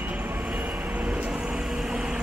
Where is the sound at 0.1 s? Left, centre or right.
Right.